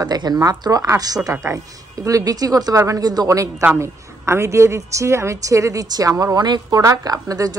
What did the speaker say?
দেখেন মাত্র 800 টাকায় এগুলি বিক্রি করতে পারবেন কিন্তু অনেক দামে। আমি দিয়ে দিচ্ছি, আমি ছেড়ে দিচ্ছি আমার অনেক প্রোডাক্ট আপনাদের।